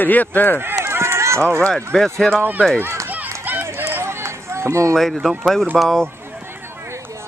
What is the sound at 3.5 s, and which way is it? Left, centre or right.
Run, right.